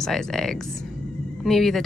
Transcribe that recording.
Size eggs. Maybe the